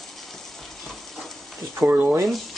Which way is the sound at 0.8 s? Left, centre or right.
Centre.